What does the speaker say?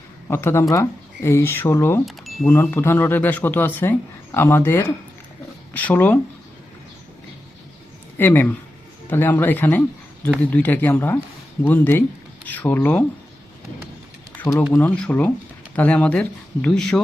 অর্থাৎ আমরা এই 16 গুণন প্রধান রডের ব্যাস কত আছে আমাদের 16 mm। তাহলে আমরা এখানে যদি দুইটাকে আমরা গুণ দেই, 16 16 গুণন 16, তাহলে আমাদের 200।